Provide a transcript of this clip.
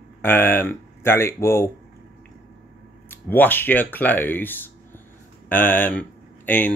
That it will wash your clothes in